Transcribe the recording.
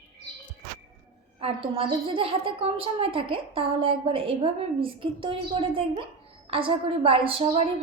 আর তোমাদের যদি হাতে কম সময় থাকে তাহলে একবার এভাবে বিস্কিট তৈরি করে দেখবে, আশা করি বাড়ির সবারই।